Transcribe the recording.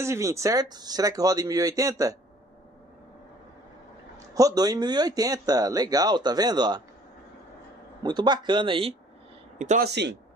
220, certo? Será que roda em 1080? Rodou em 1080, legal, tá vendo, ó? Muito bacana aí. Então assim,